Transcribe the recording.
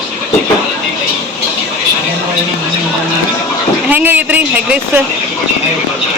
ಹೆಂಗಾಗೈತ್ರಿ egg rice?